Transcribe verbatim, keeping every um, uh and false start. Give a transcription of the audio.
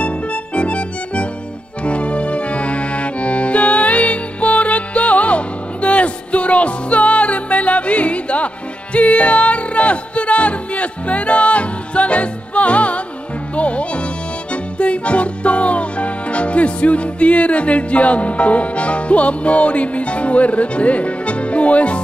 Te importó destrozarme la vida y arrastrar mi esperanza al espanto. Te importó que se hundiera en el llanto tu amor y mi suerte. No es.